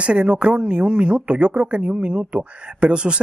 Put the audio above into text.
Serie? No creo ni un minuto, yo creo que ni un minuto, pero sucede.